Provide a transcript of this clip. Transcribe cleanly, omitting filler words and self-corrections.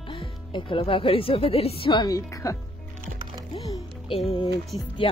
Eccolo qua con il suo fedelissimo amico. E ci stiamo.